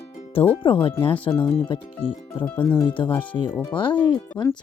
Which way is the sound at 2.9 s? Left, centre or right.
Left.